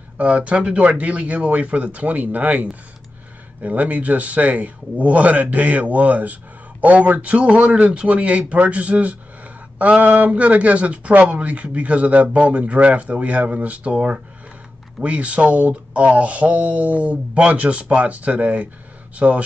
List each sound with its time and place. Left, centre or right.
0.2 s speech: right